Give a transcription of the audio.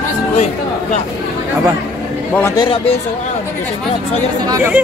Woi, Kak. Apa? Bawa materi besok, ah, besok saja.